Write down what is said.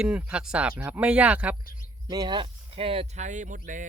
กินผักสาบนะครับ ไม่ยากครับ นี่ฮะแค่ใช้มดแดง